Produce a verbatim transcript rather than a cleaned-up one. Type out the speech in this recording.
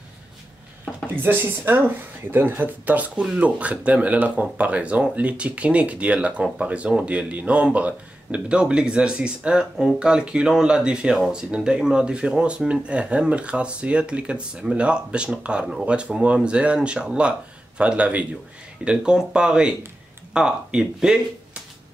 L'exercice un. إذا هذا الدرس كله خدام على la comparaison، les techniques ديال la comparaison ديال les nombres. نبداو ب l'exercice un، en calculant la différence. إذا دائما la différence من اهم الخاصيات اللي كتستعملها باش نقارن، وغتفهموها مزيان ان شاء الله في هذا la vidéo. إذا comparer A et B.